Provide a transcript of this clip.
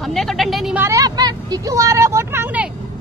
हमने तो डंडे नहीं मारे आप पे कि क्यों आ रहे हो वोट मांगने।